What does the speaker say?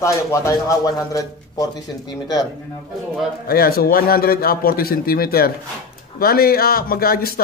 Tayo, kuha tayo ng 140 cm. Ayan, so 140 cm. Bali, mag-adjust.